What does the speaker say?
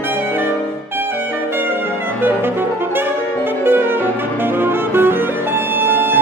(no speech)